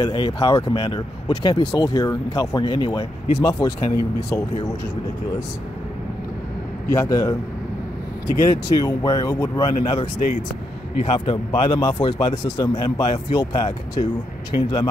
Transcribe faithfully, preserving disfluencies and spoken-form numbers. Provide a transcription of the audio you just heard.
A Power Commander, which can't be sold here in California anyway. These mufflers can't even be sold here, which is ridiculous. You have to, to get it to where it would run in other states, you have to buy the mufflers, buy the system, and buy a fuel pack to change them.